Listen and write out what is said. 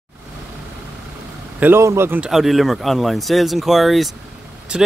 Hello and welcome to Audi Limerick Online Sales Inquiries. Today